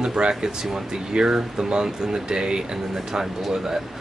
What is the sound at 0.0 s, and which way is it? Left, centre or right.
Speech, right.